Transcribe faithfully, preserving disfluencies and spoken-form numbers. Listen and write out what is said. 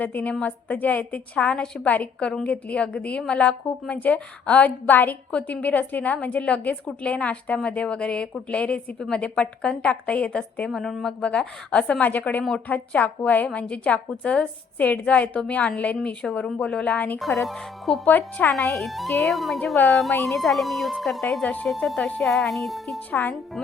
पद्धतीने मस्त जे आहे ते छान अशी बारीक करून घेतली. अगदी मला खूप म्हणजे बारीक कोथिंबीर असली ना, म्हणजे लगेच कुठल्याही नाश्त्यामध्ये वगैरे कुठल्याही रेसिपीमध्ये पटकन टाकता येत असते. म्हणून मग बघा, असं माझ्याकडे मोठा चाकू आहे, म्हणजे चाकूचं सेट जो आहे तो मी ऑनलाईन मीशोवरून बोलवला आणि खरंच खूपच छान आहे. इतके म्हणजे व महिने झाले मी यूज करत आहे, जसेच्या तसे आहे आणि इतकी छान.